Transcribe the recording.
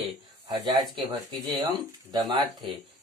हज्जाज के भतीजे एवं दामाद थे।